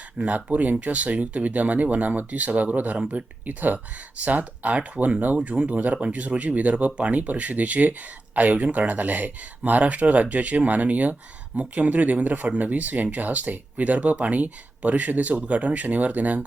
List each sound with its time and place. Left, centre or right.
0.2 s speech: centre
0.5 s speech: right